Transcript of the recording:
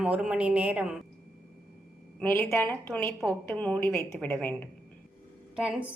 1 மணி நேரம் மெலிதான துணி போட்டு மூடி வைத்து விட வேண்டும். ஃப்ரெண்ட்ஸ்,